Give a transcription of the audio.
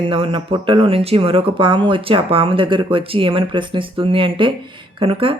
కింద ఉన్న పుట్టలో నుంచి మరొక పాము వచ్చి ఆ పాము దగ్గరకు వచ్చి ఏమని ప్రశ్నిస్తుంది అంటే కనుక.